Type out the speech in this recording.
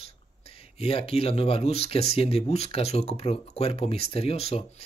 He aquí la nueva luz que asciende y busca su cuerpo misterioso.